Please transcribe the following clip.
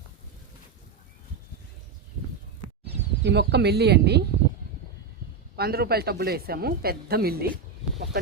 ఈ మొక్క మిల్లి అండి. 100 రూపాయల టబ్బులు వేసాము. పెద్ద మిల్లి మొక్క.